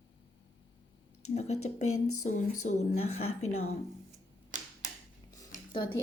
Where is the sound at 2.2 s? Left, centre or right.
Left.